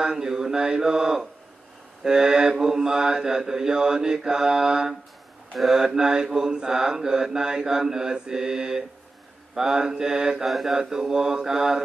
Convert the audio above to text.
ตั้งอยู่ในโลก เตภุมมาจตุโยนิกา เกิดในภูมิสามเกิดในกำเนิดสี่ ปัญเจกจตุโวกา